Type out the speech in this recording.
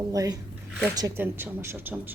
Vallahi gerçekten çamaşır çamaşır.